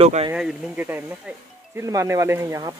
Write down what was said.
लोग आए हैं इवनिंग के टाइम में, चिल मारने वाले हैं यहाँ।